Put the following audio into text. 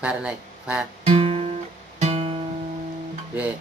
Pha lên đây, pha, rê.